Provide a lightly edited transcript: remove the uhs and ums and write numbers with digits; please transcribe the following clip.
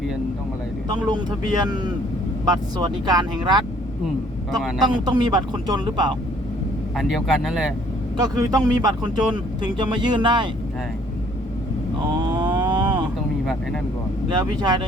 บียนต้องอะไรด้วย ต้องลงทะเบียนบัตรสวัสดิการแห่งรัฐ อืมประมาณนั้น ต้องมีบัตรคนจนหรือเปล่า อันเดียวกันนั่นแหละ ก็คือต้องมีบัตรคนจนถึงจะมายื่นได้ ใช่ อ๋อ ต้องมีบัตรไอ้นั่นก่อน แล้วพี่ชายได้